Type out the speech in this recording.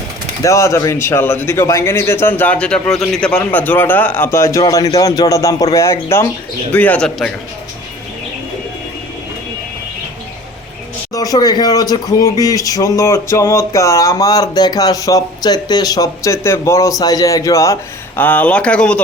দেওয়া যাবে ইনশাআল্লাহ। যদি কেউ ভাঙ্গে নিতে চান, যার যেটা প্রয়োজন নিতে পারেন, বা জোড়াটা আপনার জোড়াটা নিতে পারেন, জোড়াটার দাম পড়বে একদম 2000 টাকা। দর্শক, এখানে রয়েছে খুবই সুন্দর চমৎকার, আমার দেখা সবচাইতে সবচাইতে বড় সাইজের এক জোড়া লক্ষা কবুতর।